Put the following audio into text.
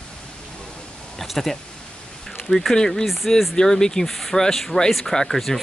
焼きたて。We couldn't resist. They were making fresh rice crackers in